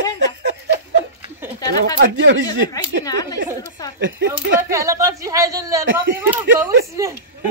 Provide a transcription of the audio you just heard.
انت راه قد وجهي. معينة الله يستر وصافي. باك على طرات شي حاجة لفاطمة ربا واش.